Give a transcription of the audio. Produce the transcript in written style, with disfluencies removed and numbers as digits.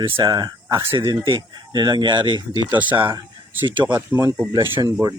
Sa aksidente na nangyari dito sa Sitio Catmon Poblacion Board.